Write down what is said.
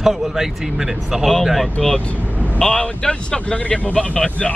Total of 18 minutes the whole day. Oh my god. Oh, don't stop because I'm going to get more butterflies.